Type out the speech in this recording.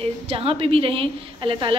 जहाँ पे भी रहें अल्लाह ताला।